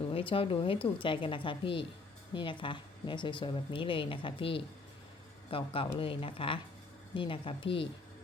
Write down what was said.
ดูให้ชอบดูให้ถูกใจกันนะคะพี่นี่นะคะเนื้อสวยๆแบบนี้เลยนะคะพี่ เก่าๆเลยนะคะ นี่นะคะพี่